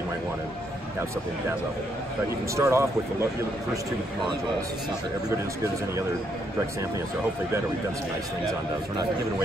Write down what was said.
You might want to have something at that level. But you can start off with the first two modules, which are every bit as good as any other direct sampling, so hopefully better. We've done some nice things on those. We're not giving away